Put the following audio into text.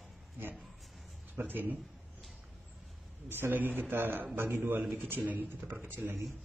Ya, seperti ini. Bisa lagi kita bagi dua lebih kecil lagi, kita perkecil lagi.